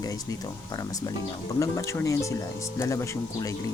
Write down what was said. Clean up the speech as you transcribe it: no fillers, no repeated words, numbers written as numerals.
Guys, dito para mas malinaw. Pag nag-mature na yan sila is lalabas yung kulay green.